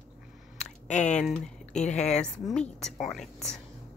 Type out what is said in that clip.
And it has meat on it.